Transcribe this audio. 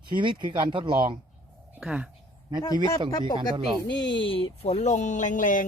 ชีวิตคือการทดลอง ค่ะ นะชีวิตต้อง ถ้า มีการทดลอง ปกตินี่ฝนลงแรงๆ